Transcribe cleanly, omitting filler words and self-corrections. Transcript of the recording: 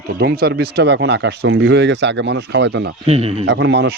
তো ধুমচার বীজটাও এখন আকাশচুম্বী হয়ে গেছে, আগে মানুষ খাওয়াইতো না, এখন মানুষ।